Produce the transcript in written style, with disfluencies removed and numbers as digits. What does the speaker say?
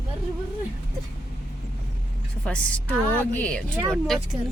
So first ಹೋಗಿ ಒಂಚೂರು ಹೊಟ್ಟೆ.